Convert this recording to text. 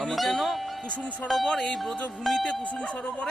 যেন কুসুম সরোবর, এই ব্রজভূমিতে কুসুম সরোবরে।